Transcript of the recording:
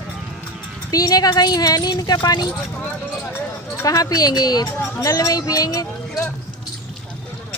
पीने का कहीं है नहीं इनका पानी, कहाँ पियेंगे ये? नल में ही पियेंगे।